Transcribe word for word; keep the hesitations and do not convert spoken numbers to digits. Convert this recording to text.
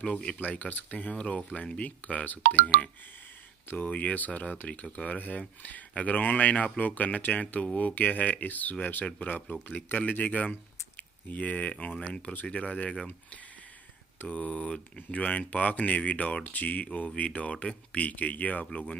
लोग अप्लाई कर सकते हैं और ऑफलाइन भी कर सकते हैं। तो ये सारा तरीक़ाकार है। अगर ऑनलाइन आप लोग करना चाहें तो वो क्या है, इस वेबसाइट पर आप लोग क्लिक कर लीजिएगा, ये ऑनलाइन प्रोसीजर आ जाएगा। तो join Pak Navy dot G O V dot P K, ये आप लोगों ने।